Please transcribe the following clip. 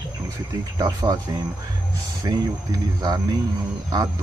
Você tem que estar fazendo sem utilizar nenhum adubo.